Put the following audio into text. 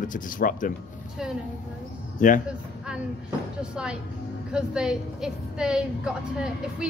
To disrupt them? Turnovers. Yeah. And just like, because if they've got a turn, if we